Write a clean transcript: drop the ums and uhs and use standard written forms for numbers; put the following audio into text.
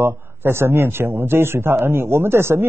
在神面前，我们这些属于他儿女，我们在神面。